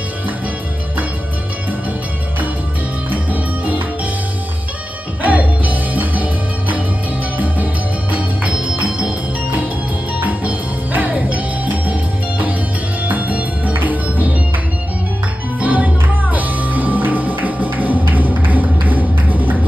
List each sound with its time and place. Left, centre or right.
3.1 s music: right
5.2 s music: right
7.3 s music: right
10.2 s music: right
15.6 s music: right